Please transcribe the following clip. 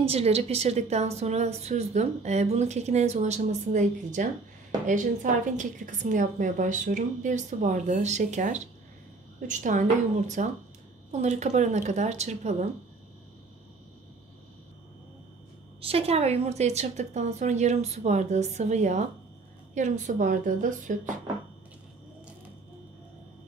İncirleri pişirdikten sonra süzdüm. Bunu kekin en son aşamasında ekleyeceğim. Şimdi tarifin kekli kısmını yapmaya başlıyorum. 1 su bardağı şeker, 3 tane de yumurta. Bunları kabarana kadar çırpalım. Şeker ve yumurtayı çırptıktan sonra yarım su bardağı sıvı yağ, yarım su bardağı da süt.